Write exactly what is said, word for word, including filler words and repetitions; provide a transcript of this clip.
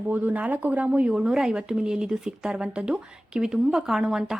ನಾಲ್ಕು ಗ್ರಾಮು ಏಳ್ನೂರ ಐವತ್ತು ಮಿಲಿಯಲ್ಲಿ ಇದು ಸಿಗ್ತಾ ಇರುವಂಥದ್ದು. ಕಿವಿ ತುಂಬ ಕಾಣುವಂತಹ.